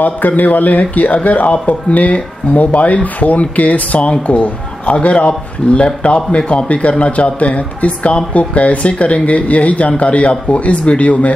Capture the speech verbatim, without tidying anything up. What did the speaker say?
बात करने वाले हैं कि अगर आप अपने मोबाइल फ़ोन के सॉन्ग को अगर आप लैपटॉप में कॉपी करना चाहते हैं तो इस काम को कैसे करेंगे, यही जानकारी आपको इस वीडियो में।